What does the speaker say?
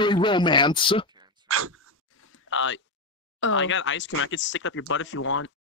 Romance. I got ice cream. I could stick up your butt if you want.